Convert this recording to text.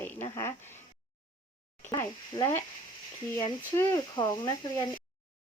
นะคะ และเขียนชื่อของนักเรียน